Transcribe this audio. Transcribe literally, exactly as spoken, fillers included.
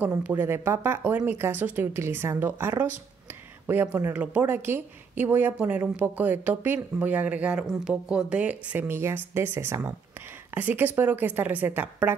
Con un puré de papa o en mi caso estoy utilizando arroz. Voy a ponerlo por aquí y voy a poner un poco de topping, voy a agregar un poco de semillas de sésamo. Así que espero que esta receta práctica